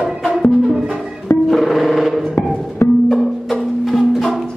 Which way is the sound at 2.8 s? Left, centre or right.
Left.